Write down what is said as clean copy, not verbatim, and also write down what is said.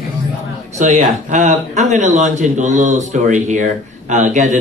So yeah, I'm going to launch into a little story here. Get